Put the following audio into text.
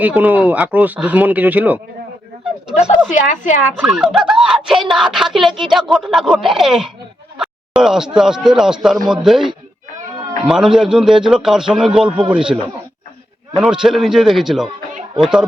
কি কোনো আক্রোশ দুশ্মন কিছু ছিল? ওটা তো আছে আছে। ওটা তো আছে, না থাকলে কি এটা ঘটনা ঘটে? আস্তে আস্তে রাস্তার মধ্যেই মানুষ একজন দেখেছিল কার সঙ্গে গল্প করেছিল, মানে ওর ছেলে নিজেই দেখেছিল। ও তার।